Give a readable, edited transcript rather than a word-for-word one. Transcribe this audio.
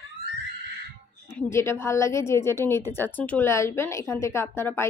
যেটা ভাল লাগে, যে যেটা নিতে চাচ্ছেন চলে আসবেন এখান থেকে আপনারা।